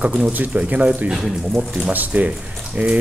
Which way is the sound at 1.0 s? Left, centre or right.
Centre.